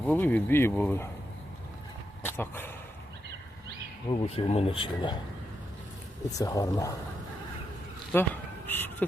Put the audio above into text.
Були відбії були. А так вибухів ми не чули. І це гарно. Та що ти?